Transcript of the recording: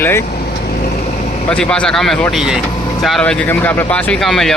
લઈ પછી પાછા કામે ચોંટી જાય 4 વાગે, કેમ કે આપણે પાછું કામે.